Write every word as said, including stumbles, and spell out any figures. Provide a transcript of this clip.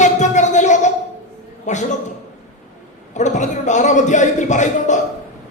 നിറഞ്ഞ ലോകം, വഷളത്വം. അവിടെ പറഞ്ഞിട്ടുണ്ട്, ആറാം അധ്യായത്തിൽ പറയുന്നുണ്ട്.